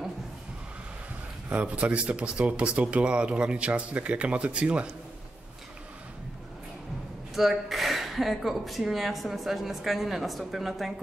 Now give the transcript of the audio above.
Tady jste postoupila do hlavní části, tak jaké máte cíle? Tak jako upřímně, já jsem myslela, že dneska ani nenastoupím na ten.